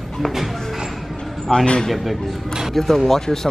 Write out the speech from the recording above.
I need to get bigger. Give the watchers some.